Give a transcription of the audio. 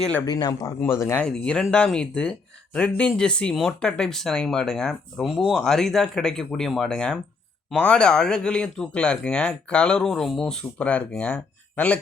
அப்படின்னு நான் பார்க்கும்போதுங்க, இது இரண்டாம் ஈத்து ரெட்டின் ஜெஸ்ஸி மொட்டை டைப் சினை மாடுங்க. ரொம்பவும் அரிதாக கிடைக்கக்கூடிய மாடுங்க. மாடு அழகுலேயும் தூக்கலாக இருக்குங்க. கலரும் ரொம்பவும் சூப்பராக இருக்குங்க. நல்ல.